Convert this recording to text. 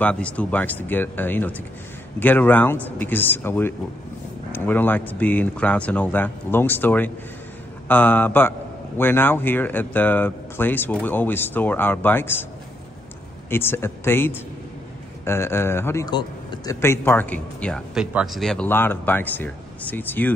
Bought these two bikes to get around, because we don't like to be in crowds and all that. Long story. But we're now here at the place where we always store our bikes. It's a paid, how do you call it? A paid parking. Yeah, paid parking. So they have a lot of bikes here. See, it's huge.